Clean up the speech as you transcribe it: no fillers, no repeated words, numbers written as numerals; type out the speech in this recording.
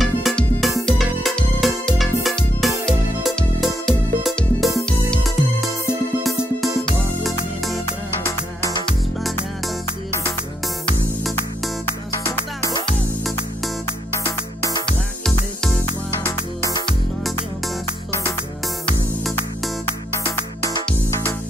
Fotos e lembranças espalhadas pelo chão. Canção da Gol. Aqui nesse quarto, sozinho com a solidão.